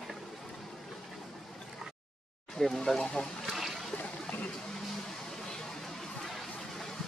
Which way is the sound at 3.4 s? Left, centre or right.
Centre.